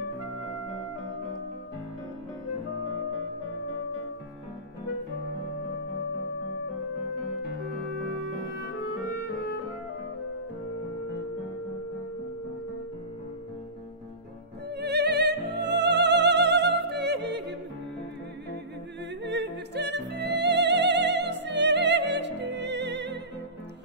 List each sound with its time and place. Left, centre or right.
14.8 s music: right
19.2 s music: right